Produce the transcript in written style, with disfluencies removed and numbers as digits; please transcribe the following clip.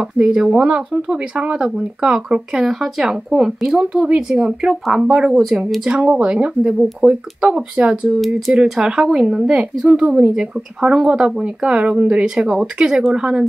근데 이제 워낙 손톱이 상하다 보니까 그렇게는 하지 않고 이 손톱이 지금 필오프 안 바르고 지금 유지한 거거든요. 근데 뭐 거의 끄떡없이 아주 유지를 잘 하고 있는데 이 손톱은 이제 그렇게 바른 거다 보니까 여러분들이 제가 어떻게 제거를 하는지